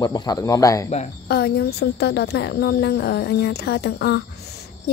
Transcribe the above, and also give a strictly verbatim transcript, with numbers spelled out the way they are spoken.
របស់ថ្នាក់ដឹកនាំដែរ។ បាទ ខ្ញុំសូមទោសដល់ថ្នាក់ដឹកនាំនិងអាជ្ញាធរទាំងអស់។